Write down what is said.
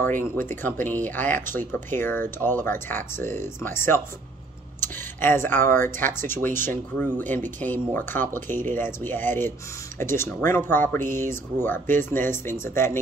Starting with the company, I actually prepared all of our taxes myself. As our tax situation grew and became more complicated, as we added additional rental properties, grew our business, things of that